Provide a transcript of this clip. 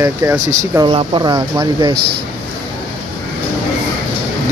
KLCC kalau lapar kemari guys.